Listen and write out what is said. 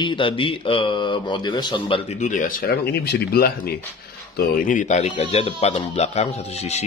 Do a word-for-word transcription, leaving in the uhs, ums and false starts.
Tadi eh, modelnya soundbar tidur ya. Sekarang ini bisa dibelah nih. Tuh, ini ditarik aja depan sama belakang satu sisi.